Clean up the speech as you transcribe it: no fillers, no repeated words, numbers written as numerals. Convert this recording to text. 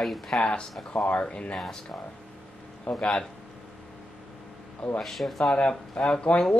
You pass a car in NASCAR. Oh god. Oh, I should have thought about going.